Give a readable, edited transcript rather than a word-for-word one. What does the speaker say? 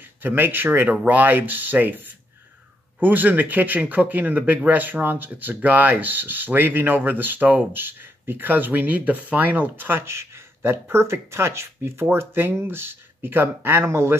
to make sure it arrives safe. Who's in the kitchen cooking in the big restaurants? It's the guys slaving over the stoves because we need the final touch, that perfect touch before things become animalistic.